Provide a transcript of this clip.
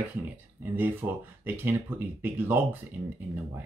It, and therefore they tend to put these big logs in the way.